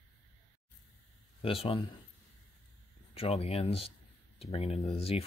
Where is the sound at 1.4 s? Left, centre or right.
Centre.